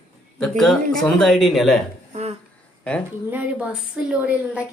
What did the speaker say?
ഇതൊക്കെ സ്വന്തം ഐഡിയ തന്നെയല്ലേ? ആ. ഏ? പിന്നെ ഒരു ബസ് ലോറിയിൽ ഉണ്ടാക്കി.